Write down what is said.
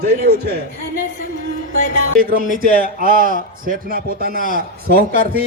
જઈ રહ્યું છે. કાર્યક્રમ નીચે આ શેઠના પોતાના સહકારથી.